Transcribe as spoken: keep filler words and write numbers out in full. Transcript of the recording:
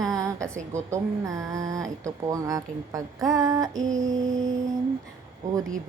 Kasi gutom na. Ito po ang aking pagkain. O, di.